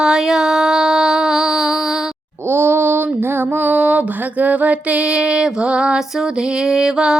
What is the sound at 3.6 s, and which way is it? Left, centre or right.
Music, right.